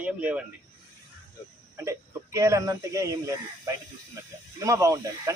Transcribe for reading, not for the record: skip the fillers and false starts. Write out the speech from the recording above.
ఏం లేవండి. అంటే తొక్కేయాలి అన్నంతగా ఏం లేదు. బయట చూస్తున్నట్టుగా సినిమా బాగుండాలి. కానీ.